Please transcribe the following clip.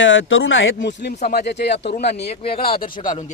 तरुण आहेत मुस्लिम समाजाच्या, या तरुणांनी एक वेगळा आदर्श घालून दिला.